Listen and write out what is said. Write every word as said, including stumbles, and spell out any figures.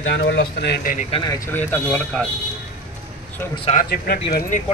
దానివల్ల వస్తున్నాయండి అని, కానీ యాక్చువల్గా అయితే అందువల్ల కాదు. సో ఇప్పుడు సార్ చెప్పినట్టు ఇవన్నీ కూడా.